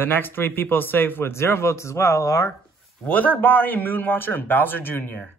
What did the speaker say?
The next 3 people safe with 0 votes as well are Withered Bonnie, Moonwatcher, and Bowser Jr.